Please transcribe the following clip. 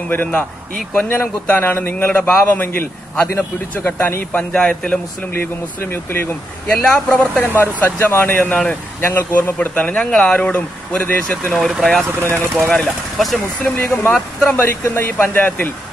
വരുന്ന ഈ കൊഞ്ഞനം കുത്താനാണ് നിങ്ങളുടെ ഭാവമെങ്കിൽ അതിനെ പിടിച്ചു കെട്ടാൻ ഈ പഞ്ചായത്തിലെ മുസ്ലിം ലീഗും മുസ്ലിം യൂത്ത് ലീഗും എല്ലാ പ്രവർത്തകന്മാരും സജ്ജമാണ് എന്നാണ് ഞങ്ങൾക്ക് ഓർമ്മപ്പെടുത്താൻ. ഞങ്ങൾ ആരോടും ഒരു ദേഷ്യത്തിനോ ഒരു പ്രയാസത്തിനോ ഞങ്ങൾ പോകാറില്ല. പക്ഷെ മുസ്ലിം ലീഗ് മാത്രം ഭരിക്കുന്ന ഈ പഞ്ചായത്തിൽ